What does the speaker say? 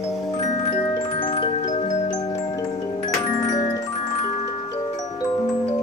(no speech)